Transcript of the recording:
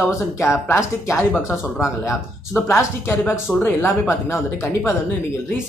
Covers and plastic carry பாக்ஸாக சொல்கிறாங்க இல்லையா? ஸோ இந்த plastic carry bag சொல்கிற எல்லாமே பார்த்தீங்கன்னா வந்துட்டு கண்டிப்பாக அதை வந்து நீங்கள்.